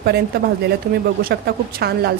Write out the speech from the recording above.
पर्यंत भाजलेलं तुम्ही बघू शकता, खूप छान लाल.